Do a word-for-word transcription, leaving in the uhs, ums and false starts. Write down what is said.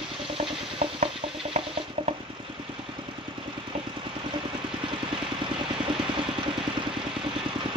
(no speech)